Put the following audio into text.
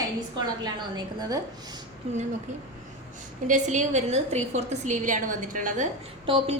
Chinese കോളറിലാണ് വന്നേക്കുന്നത്. പിന്നെ നോക്കി, ഇതിന്റെ സ്ലീവ് വരുന്നത് 3/4 സ്ലീവിലാണ് വന്നിട്ടുള്ളത്. ടോപ്പിന്റെ.